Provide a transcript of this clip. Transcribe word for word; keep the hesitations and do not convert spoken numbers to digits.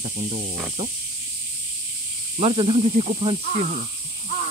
たくんどうぞ。まるちゃん、なんで猫パンチしようの。